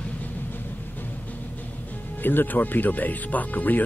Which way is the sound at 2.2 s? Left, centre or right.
Left.